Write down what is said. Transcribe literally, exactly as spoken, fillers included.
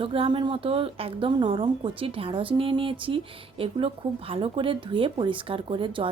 গ্রামের মতো একদম নরম কচি ঢ্যাঁড়স নিয়ে নিয়েছি। এগুলো খুব ভালো করে ধুয়ে পরিষ্কার করে জল।